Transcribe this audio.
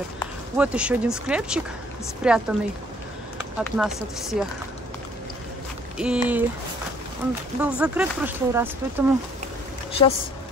Вот еще один склепчик, спрятанный от нас, от всех. И он был закрыт в прошлый раз, поэтому сейчас.